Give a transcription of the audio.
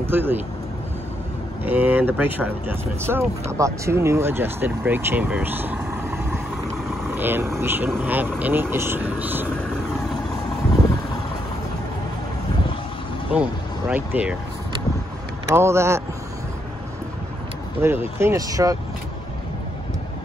Completely. And the brake shroud adjustment. So I bought two new adjusted brake chambers, and we shouldn't have any issues. Boom, right there. All that, literally cleanest truck.